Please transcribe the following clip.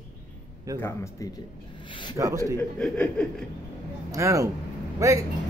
Ya Gak mesti, Dik. Gak mesti. Nganu. Kowe.